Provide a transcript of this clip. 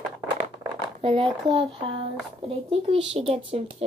For the clubhouse, but I think we should get some food.